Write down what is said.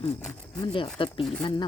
มันแล้วแต่ปีมันน